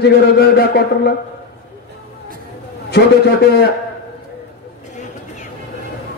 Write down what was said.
गरज आहे बॅकवॉटरला. छोटे छोटे.